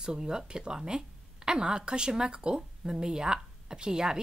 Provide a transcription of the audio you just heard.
ဆိုပြီးတော့ဖြစ်သွားမယ်။အဲ့မှာ question mark ကိုမမေ့ရအဖြေရပြီ။